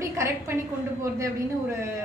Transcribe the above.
correct பண்ணி கொண்டு போகிறது அப்படின்னு ஒரு